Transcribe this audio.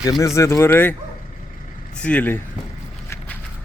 Низи дверей цілі.